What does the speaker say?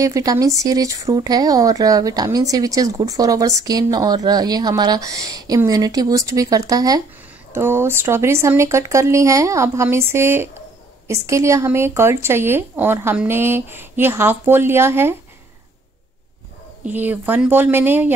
ये vitamin C rich fruit है और vitamin C which is good for our skin और ये हमारा इम्यूनिटी बूस्ट भी करता है। तो स्ट्रॉबेरीज हमने कट कर ली हैं। अब हम इसके लिए हमें कर्ड चाहिए और हमने ये हाफ बॉल लिया है। ये 1 बॉल मैंने।